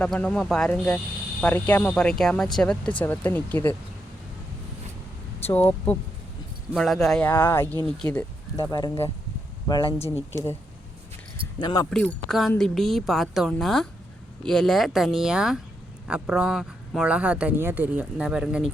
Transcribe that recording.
பண்ணுமா பாருங்கள், பறிக்காமல் பறிக்காமல் செவத்து செவத்து நிற்கிது. சோப்பு மிளகாயாக ஆகி நிற்கிது. இந்த பாருங்க, வளைஞ்சு நிற்கிது. நம்ம அப்படி உட்காந்து இப்படி பார்த்தோன்னா இலை தனியாக, அப்புறம் மிளகா தனியாக தெரியும். இந்த பாருங்க.